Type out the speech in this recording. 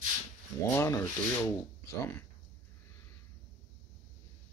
1 or 30 something.